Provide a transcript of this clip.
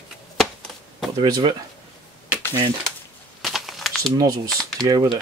What there is of it, and some nozzles to go with it.